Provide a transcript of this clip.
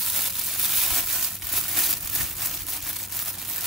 (no speech)